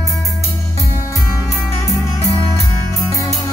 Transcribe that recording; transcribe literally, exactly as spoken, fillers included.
(no speech)